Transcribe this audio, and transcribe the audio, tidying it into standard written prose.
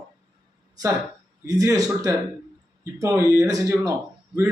Sir engineer சொல்லிட்டார், இப்போ என்ன செஞ்சிடணும்? வீடு.